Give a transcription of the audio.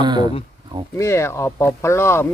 ผม เอา มีอปพล.